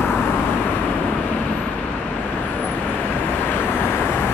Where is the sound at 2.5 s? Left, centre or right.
Left.